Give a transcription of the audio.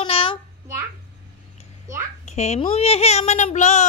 Now? Yeah. Yeah. Okay, move your hand, I'm gonna blow.